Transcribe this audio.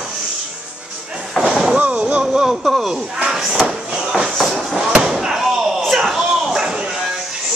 Whoa, whoa, whoa, whoa.